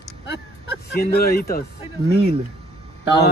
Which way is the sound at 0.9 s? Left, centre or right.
Left.